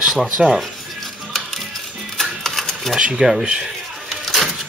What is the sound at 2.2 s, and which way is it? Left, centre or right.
Typewriter, centre.